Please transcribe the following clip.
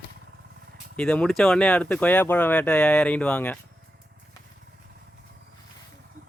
இதை முடித்த உடனே அடுத்து கொய்யாப்பழம் வேட்டை இறங்கிடுவாங்க.